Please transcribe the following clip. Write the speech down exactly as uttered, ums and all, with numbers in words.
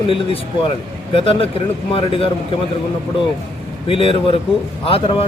నీళ్లు తీసుకోవాలని గతంలో కిరణ్ కుమార్ రెడ్డి గారు ముఖ్యమంత్రిగా ఉన్నప్పుడు పీలేరు వరకు, ఆ తర్వాత.